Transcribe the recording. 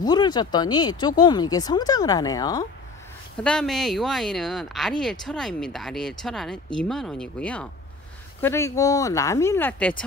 물을 줬더니 조금 이게 성장을 하네요. 그 다음에 이 아이는 아리엘 철화입니다. 아리엘 철화는 2만원이고요. 그리고 라밀라떼.